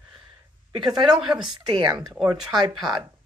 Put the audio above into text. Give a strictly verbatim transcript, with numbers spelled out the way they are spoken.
Because I don't have a stand or a tripod.